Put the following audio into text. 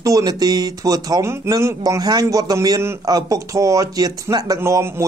តួនាទីធ្វើធំ និងបង្ហាញវត្តមានឪពុកធម៌ជាថ្នាក់ដឹកនាំ។